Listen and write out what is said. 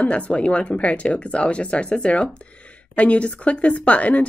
That's what you want to compare it to because it always just starts at 0. And you just click this button.